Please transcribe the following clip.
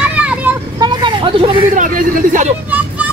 आ जाओ छोटा बेबी इधर आ गया, जल्दी से आ जाओ।